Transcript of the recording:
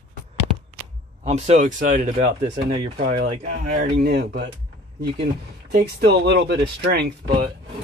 I'm so excited about this. I know you're probably like, oh, I already knew, but you can take still a little bit of strength, but